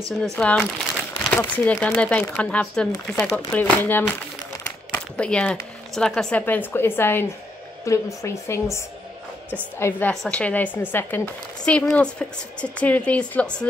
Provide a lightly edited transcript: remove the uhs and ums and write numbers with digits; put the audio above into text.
As well. Obviously they're going to, Ben can't have them because they've got gluten in them. But yeah, so like I said, Ben's got his own gluten-free things just over there, so I'll show you those in a second. Stephen also picked two of these, lots of